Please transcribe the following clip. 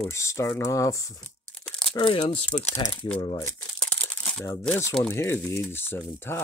We're starting off very unspectacular like. Now this one here, the 87 Topps.